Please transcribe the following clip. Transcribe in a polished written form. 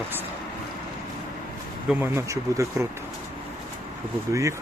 Думаю, ночі буде круто. Що буду їхати.